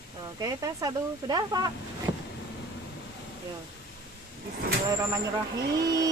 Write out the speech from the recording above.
Oke, tes satu. Sudah, Pak? Yo. Bismillahirrahmanirrahim.